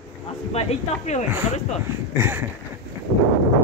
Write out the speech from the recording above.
আসিফ ভাই, এইটা প্রিয় হয়ে গেল।